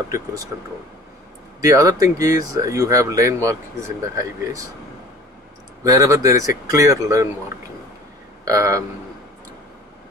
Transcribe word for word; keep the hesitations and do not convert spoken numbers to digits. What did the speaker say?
Adaptive cruise control. The other thing is you have lane markings in the highways. Wherever there is a clear lane marking, um,